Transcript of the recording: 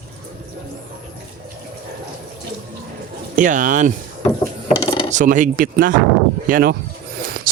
Yan. So mahigpit na. Yan oh.